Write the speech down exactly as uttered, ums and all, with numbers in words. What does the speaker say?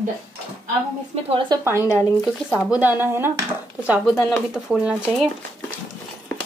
अब हम इसमें थोड़ा सा पानी डालेंगे, क्योंकि साबूदाना है ना, तो साबूदाना भी तो फूलना चाहिए।